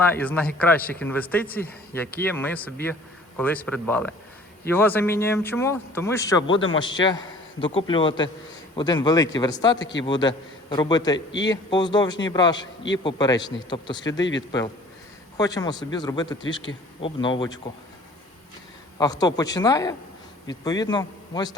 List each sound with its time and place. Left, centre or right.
0.0 s a man's voice: centre
6.5 s a man's voice: left
6.7 s a man's voice: centre
15.4 s a man's voice: centre
18.9 s a man's voice: centre